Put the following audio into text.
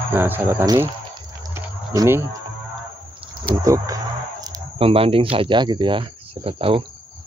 Nah, sahabat tani, ini untuk pembanding saja gitu ya, siapa tahu.